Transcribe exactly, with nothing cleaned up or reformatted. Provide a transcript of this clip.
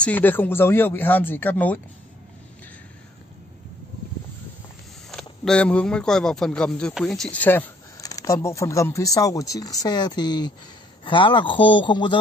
Đây không có dấu hiệu bị han gì cắt nối. Đây em hướng máy quay vào phần gầm cho quý anh chị xem. Toàn bộ phần gầm phía sau của chiếc xe thì khá là khô, không có dấu.